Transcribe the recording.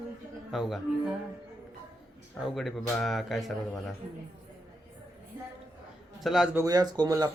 हो का? अवघड आहे बाबा, काय सांगू तुम्हाला. चला, आज बघूया कोमल.